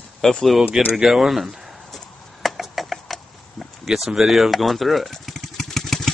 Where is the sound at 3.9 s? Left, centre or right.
Centre.